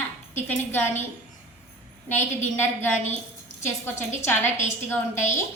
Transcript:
టిఫిన్కి కానీ నైట్ డిన్నర్కి కానీ చేసుకోవచ్చండి. చాలా టేస్టీగా ఉంటాయి.